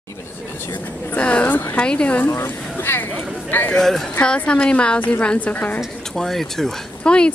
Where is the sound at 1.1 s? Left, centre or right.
Left.